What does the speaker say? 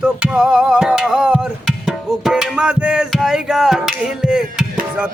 পর, বুকের মাঝে জায়গা দিলে।